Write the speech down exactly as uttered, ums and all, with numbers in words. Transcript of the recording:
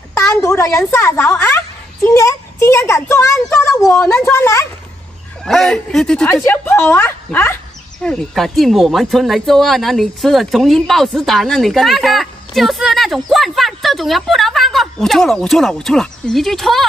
单独的人下手啊！今天今天敢作案，作到我们村来！哎，对对对，还想跑啊啊！你敢进我们村来作案啊？你吃了重新暴食胆啊！你跟你说，就是那种惯犯，这种人不能放过。我错了，我错了，我错了。你一句错。